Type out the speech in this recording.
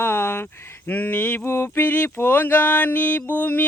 నీ ఊపిరి పోగా నీ భూమి.